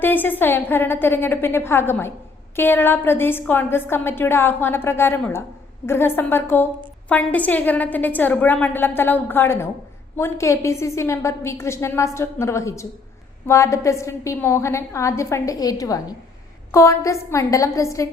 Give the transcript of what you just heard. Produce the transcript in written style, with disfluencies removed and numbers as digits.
തദ്ദേശ സ്വയംഭരണ തെരഞ്ഞെടുപ്പിന്റെ ഭാഗമായി കേരള പ്രദേശ് കോൺഗ്രസ് കമ്മിറ്റിയുടെ ആഹ്വാനപ്രകാരമുള്ള ഗൃഹസമ്പർക്കവും ഫണ്ട് ശേഖരണത്തിന്റെ ചെറുപുഴ മണ്ഡലം തല ഉദ്ഘാടനവും മുൻ KPCC member V Krishnan master നിർവഹിച്ചു. Ward president P Mohanan ആദ്യ ഫണ്ട് ഏറ്റുവാങ്ങി. കോൺഗ്രസ് മണ്ഡലം പ്രസിഡന്റ്.